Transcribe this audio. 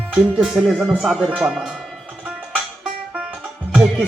তিনটে ছেলে যেন চাঁদের কণা। একটি।